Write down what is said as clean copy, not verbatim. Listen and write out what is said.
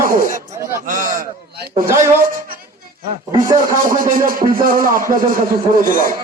যাই হোক, বিচার কাউকে দিলে বিচার হলো আপনাদের কাছে ছেড়ে দিলাম।